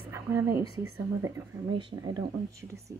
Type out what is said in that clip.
I'm going to let you see some of the information. I don't want you to see